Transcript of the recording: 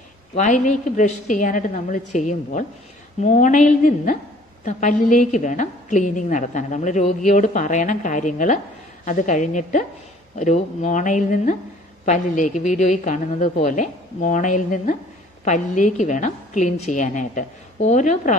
വായിലേക്ക് ബ്രഷ് ചെയ്യാനായിട്ട് നമ്മൾ ചെയ്യുമ്പോൾ മോണയിൽ നിന്ന് പല്ലിലേക്ക് വേണം ക്ലീനിങ് നടത്താനായിട്ട്. നമ്മൾ രോഗിയോട് പറയണം കാര്യങ്ങൾ. അത് കഴിഞ്ഞിട്ട് ഒരു മോണയിൽ നിന്ന് പല്ലിലേക്ക്, വീഡിയോയിൽ കാണുന്നത് പോലെ മോണയിൽ നിന്ന് പല്ലിലേക്ക് വേണം ക്ലീൻ ചെയ്യാനായിട്ട്. ഓരോ